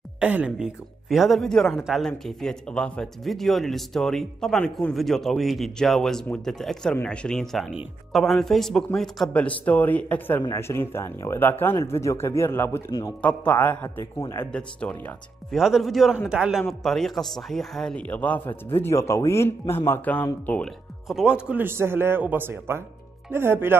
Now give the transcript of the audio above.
أهلا بكم. في هذا الفيديو راح نتعلم كيفية إضافة فيديو لل story، طبعا يكون فيديو طويل يتجاوز مدته أكثر من 20 ثانية. طبعا الفيسبوك ما يتقبل story أكثر من 20 ثانية، وإذا كان الفيديو كبير لابد أنه نقطعه حتى يكون عدة ستوريات. في هذا الفيديو راح نتعلم الطريقة الصحيحة لإضافة فيديو طويل مهما كان طوله. خطوات كلش سهلة وبسيطة. نذهب إلى